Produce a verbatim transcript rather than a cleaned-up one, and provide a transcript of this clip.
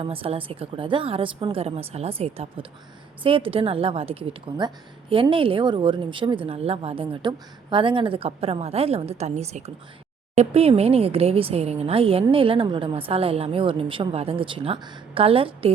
மசாலா சேர்க்கக்கூடாது. அரை ஸ்பூன் கரம் மசாலா சேர்த்தா போதும். சேர்த்துட்டு நல்லா வதக்கி விட்டுக்கோங்க. எண்ணெயிலே ஒரு ஒரு நிமிஷம் இது நல்லா வதங்கட்டும். வதங்கினதுக்கு அப்புறமா தான் இதில் வந்து தண்ணி சேர்க்கணும். எப்பயுமே நீங்கள் கிரேவி செய்கிறீங்கன்னா எண்ணெயில் நம்மளோட மசாலா எல்லாமே ஒரு நிமிஷம் வதங்குச்சுன்னா கலர், டேஸ்ட்.